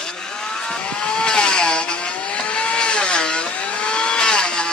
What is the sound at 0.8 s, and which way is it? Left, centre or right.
Vehicle, left.